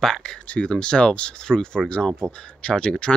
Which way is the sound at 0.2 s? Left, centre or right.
Left.